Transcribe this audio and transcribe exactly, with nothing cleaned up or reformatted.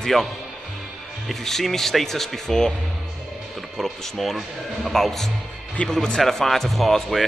Video. If you've seen me status before that I put up this morning about people who are terrified of hard work.